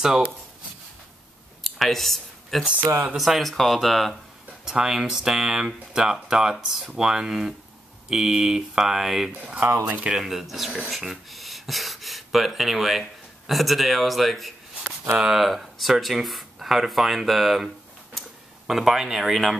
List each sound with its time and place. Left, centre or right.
0.0 s speech: centre
1.6 s a sound: centre
2.6 s speech: right
3.2 s speech: centre
4.6 s speech: centre
9.8 s speech: right
10.1 s a man's voice: centre
18.7 s speech: centre